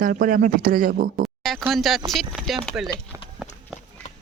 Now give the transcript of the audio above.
তারপরে আমরা ভিতরে যাব। এখন যাচ্ছি টেম্পলে।